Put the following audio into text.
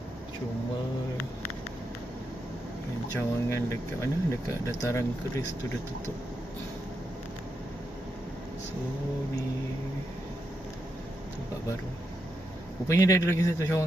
Cuma yang cawangan dekat mana? Dekat Dataran Keris tu dia tutup. So ni tempat baru. Rupanya dia ada lagi satu cawangan.